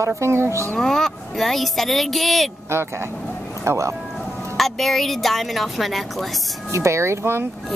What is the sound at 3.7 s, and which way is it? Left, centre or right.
Speech, right.